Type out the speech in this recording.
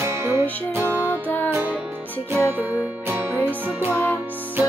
And we should all die together. Raise a glass.